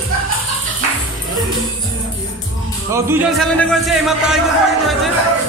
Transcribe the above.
তো দুজন স্যালেন্ডার করেছে, এইমাত্র আরেকজন পরাজিত হয়েছে।